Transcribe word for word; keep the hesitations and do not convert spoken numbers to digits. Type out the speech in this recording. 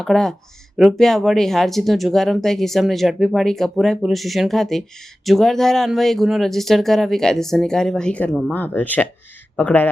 આંકડા રૂપિયા વડે હારજીતનો જુગાર રમતા એક ઇસમને ઝડપી પાડી કપુરાઈ પોલીસ સ્ટેશન ખાતે જુગાર ધારા અન્વયે ગુનો રજીસ્ટર કરાવી કાયદેસરની કાર્યવાહી કરવામાં આવેલ છે. પકડાયેલા.